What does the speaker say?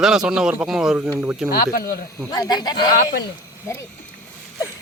அதான் நான் சொன்ன ஒரு பக்கமாக வைக்கணும்ட்டு. ஆஃப் பண்ணு. ஆஃப் பண்ணு.